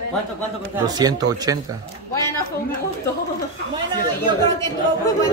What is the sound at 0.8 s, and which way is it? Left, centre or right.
Speech, centre.